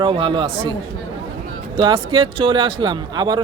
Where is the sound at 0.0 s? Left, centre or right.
Right.